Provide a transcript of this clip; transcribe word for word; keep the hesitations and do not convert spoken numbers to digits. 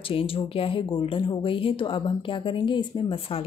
Change हो गया है, गोल्डन हो गई है। तो अब हम क्या करेंगे, इसमें मसाले।